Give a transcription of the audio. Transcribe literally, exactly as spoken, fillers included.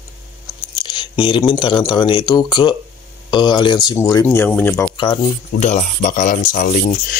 Ngirimin tangan-tangannya itu ke uh, aliansi Murim yang menyebabkan udahlah bakalan saling.